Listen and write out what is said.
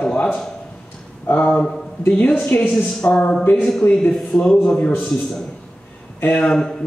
A lot. The use cases are basically the flows of your system. And